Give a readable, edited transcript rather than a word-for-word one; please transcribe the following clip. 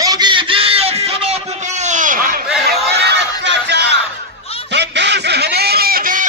योगी जी अब सुनो पुकार, संघर्ष हमारा।